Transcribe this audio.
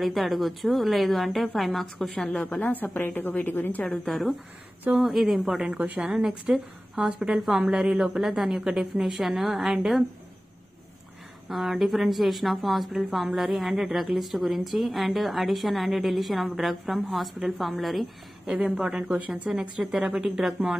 అడిగితే అడగొచ్చు, లేదు అంటే 5 మార్క్స్ క్వశ్చన్ లోపల సపరేట్గా వీటి గురించి అడుగుతారు. సో ఇది important question. Next hospital formulary లోపల దాని యొక్క definition and differentiation of hospital formulary and drug list గురించి, and addition and deletion of drug from hospital formulary, ఇవి important questions. Next therapeutic drug.